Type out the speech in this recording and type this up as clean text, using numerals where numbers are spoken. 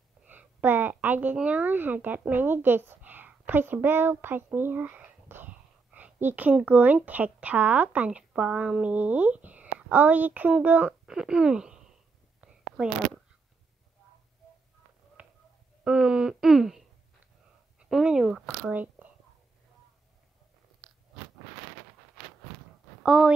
But I didn't know I had that many. Just push the bell, push me. You can go on TikTok and follow me. Or you can go whatever. I'm gonna record. Oh.